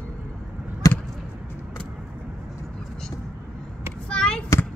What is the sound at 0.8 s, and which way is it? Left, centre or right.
Basketball bounce, left.